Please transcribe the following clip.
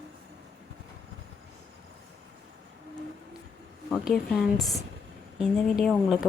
okay friends, இந்த video உங்களுக்கு